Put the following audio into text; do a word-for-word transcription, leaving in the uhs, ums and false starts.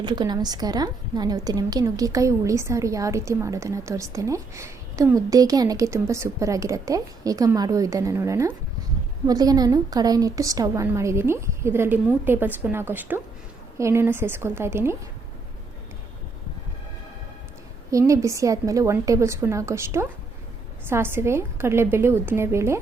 ಎಲ್ರಿಗೂ ನಮಸ್ಕಾರ. ನಾನು ಇವತ್ತು ನಿಮಗೆ ನುಗ್ಗೆಕಾಯಿ ಹುಳಿ ಸಾರು ಯಾವ ರೀತಿ ಮಾಡೋದನ್ನು ತೋರಿಸ್ತೇನೆ. ಇದು ಮುದ್ದೆಗೆ ಅನ್ನಕ್ಕೆ ತುಂಬ ಸೂಪರಾಗಿರುತ್ತೆ. ಈಗ ಮಾಡುವ ವಿಧಾನ ನೋಡೋಣ. ಮೊದಲಿಗೆ ನಾನು ಕಡಾಯಿನಿಟ್ಟು ಸ್ಟವ್ ಆನ್ ಮಾಡಿದ್ದೀನಿ. ಇದರಲ್ಲಿ ಮೂರು ಟೇಬಲ್ ಸ್ಪೂನ್ ಆಗೋಷ್ಟು ಎಣ್ಣೆನ ಸೇರಿಸ್ಕೊಳ್ತಾ ಇದ್ದೀನಿ. ಎಣ್ಣೆ ಬಿಸಿ ಆದಮೇಲೆ one table spoon ಆಗೋಷ್ಟು ಸಾಸಿವೆ, ಕಡಲೆಬೇಳೆ, ಉದ್ದಿನಬೇಳೆ.